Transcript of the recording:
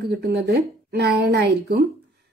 കിട്ടുന്നത് 9 ആയിരിക്കും.